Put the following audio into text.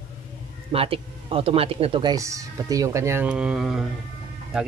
Matic, automatic na to guys. Pati yung kanyang tawag.